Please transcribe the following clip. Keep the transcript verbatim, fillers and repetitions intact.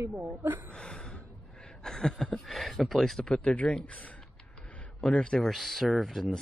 A place to put their drinks. Wonder if they were served in the